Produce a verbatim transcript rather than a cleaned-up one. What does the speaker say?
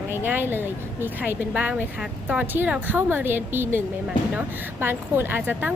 ง่ายๆเลย มีใครเป็นบ้างไหมคะ ตอนที่เราเข้ามาเรียนปีหนึ่งใหม่ๆเนาะ บางคนอาจจะตั้ง